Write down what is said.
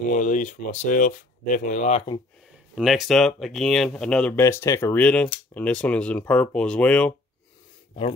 One of these for myself. Definitely like them. And next up, again, another Bestech Arita, and this one is in purple as well. I don't